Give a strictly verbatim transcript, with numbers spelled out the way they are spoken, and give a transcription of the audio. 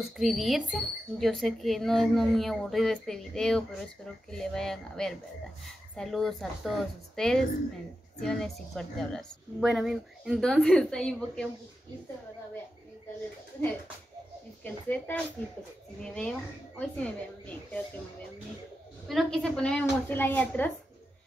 Suscribirse. Yo sé que no es no muy aburrido este video, pero espero que le vayan a ver, ¿verdad? Saludos a todos ustedes, bendiciones y fuerte abrazo. Bueno, amigos, entonces ahí enfoqué un poquito, ¿verdad? Vean mis calcetas, mis calcetas y pues si me veo, hoy sí me veo bien, creo que me veo bien. Bueno, quise poner mi mochila ahí atrás.